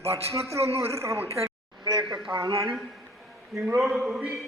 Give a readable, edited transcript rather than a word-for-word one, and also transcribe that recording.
ഭക്ഷണത്തിലൊന്നും ഒരു ക്രമക്കേട്. നിങ്ങളെയൊക്കെ കാണാനും നിങ്ങളോട് കൂടി.